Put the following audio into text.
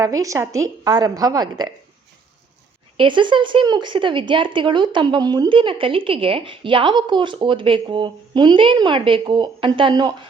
ಪ್ರವೇಶಾತಿ ಆರಂಭವಾಗಿದೆ. SSLC ಮುಗಿಸಿದ ವಿದ್ಯಾರ್ಥಿಗಳು ತಮ್ಮ ಮುಂದಿನ ಕಲಿಕೆಗೆ ಯಾವ ಕೋರ್ಸ್ ಓದಬೇಕು, ಮುಂದೇನು ಮಾಡಬೇಕು ಅಂತ ಅನ್ನೋ.